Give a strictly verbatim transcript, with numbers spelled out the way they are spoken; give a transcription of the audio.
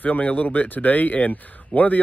Filming a little bit today, and one of the